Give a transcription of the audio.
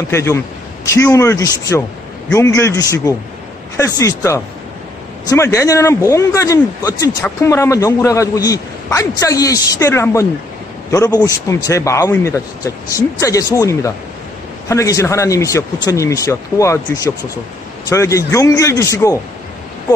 좀 기운을 주십시오. 용기를 주시고 할 수 있다. 정말 내년에는 뭔가 좀 멋진 작품을 한번 연구를 해가지고 이 반짝이의 시대를 한번 열어보고 싶은 제 마음입니다. 진짜 진짜 제 소원입니다. 하늘에 계신 하나님이시여 부처님이시여 도와주시옵소서. 저에게 용기를 주시고 꼭.